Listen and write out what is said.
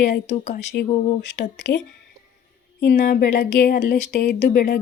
ಆಯಿತು ಕಾಶಿಗೆ ಹೋಗೋ ಅಷ್ಟೊತ್ತಿಗೆ. ಇನ್ನು ಬೆಳಗ್ಗೆ ಅಲ್ಲೇ ಸ್ಟೇ ಇದ್ದು ಬೆಳಗ್ಗೆ.